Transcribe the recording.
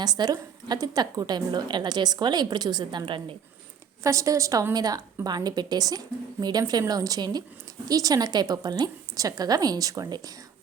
తినేస్తారు. అతి తక్కువ టైంలో ఎలా చేసుకోవాలో ఇప్పుడు చూసిద్దాం రండి. ఫస్ట్ స్టవ్ మీద బాండి పెట్టేసి మీడియం ఫ్లేమ్లో ఉంచేయండి. ఈ చెనక్కాయ పప్పుల్ని చక్కగా వేయించుకోండి.